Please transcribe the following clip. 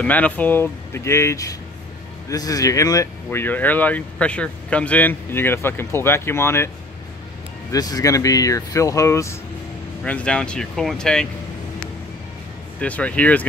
The manifold, the gauge, this is your inlet where your airline pressure comes in, and you're gonna fucking pull vacuum on it. This is gonna be your fill hose, runs down to your coolant tank. This right here is